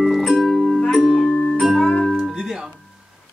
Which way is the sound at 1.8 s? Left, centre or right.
Centre.